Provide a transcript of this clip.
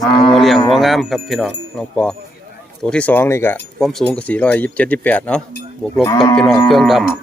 สายงัวเลี้ยงงัวงามครับพี่น้องน้องปอ ตัวที่สองนี่ก็ความสูงก็427 28เนาะบวกลบครับพี่น้องเครื่องดำ